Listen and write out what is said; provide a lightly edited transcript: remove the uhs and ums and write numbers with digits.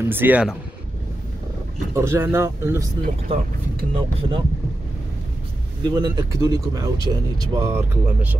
مزيانه. رجعنا لنفس النقطة فين كنا وقفنا، اللي بغينا ناكدوا لكم عاوتاني تبارك الله ما شاء.